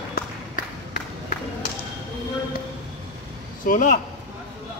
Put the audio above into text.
16.